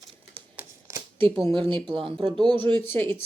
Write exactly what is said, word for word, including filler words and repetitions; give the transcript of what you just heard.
Типу мирний план. Продовжується і.